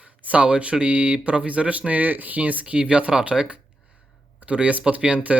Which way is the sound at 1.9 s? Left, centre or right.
Right.